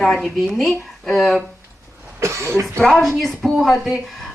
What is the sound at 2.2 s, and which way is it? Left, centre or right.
Speech, right.